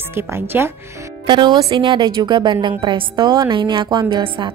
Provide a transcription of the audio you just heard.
Skip aja. Terus ini ada juga bandeng presto. Nah, ini aku ambil